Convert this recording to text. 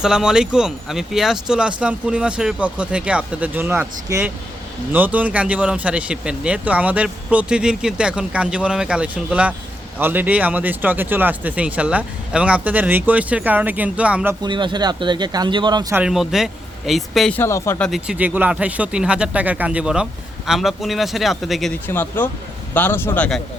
আসসালামু আলাইকুম, আমি পিয়াস চলে আসলাম পূর্ণিমা শাড়ির পক্ষ থেকে আপনাদের জন্য আজকে নতুন কাঞ্জিবরম শাড়ির শিপমেন্ট নিয়ে। তো আমাদের প্রতিদিন কিন্তু এখন কাঞ্জিবরমের কালেকশনগুলো অলরেডি আমাদের স্টকে চলে আসতেছে ইনশাল্লাহ, এবং আপনাদের রিকোয়েস্টের কারণে কিন্তু আমরা পূর্ণিমা শাড়ি আপনাদেরকে কাঞ্জিবরম শাড়ির মধ্যে এই স্পেশাল অফারটা দিচ্ছি, যেগুলো 2800 3000 টাকার কাঞ্জিবরম আমরা পূর্ণিমা শাড়ি আপনাদেরকে দিচ্ছি মাত্র 1200 টাকায়।